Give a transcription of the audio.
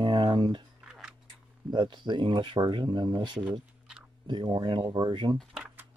And that's the English version, and this is the Oriental version.